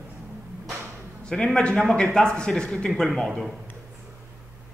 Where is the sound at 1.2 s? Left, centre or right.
Centre.